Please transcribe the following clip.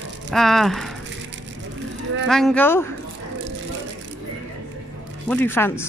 Mango. What do you fancy?